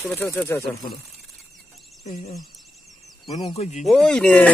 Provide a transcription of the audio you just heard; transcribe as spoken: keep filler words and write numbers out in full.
Coba, coba, coba, coba. Eh, eh. Menung ke? Oh, ini.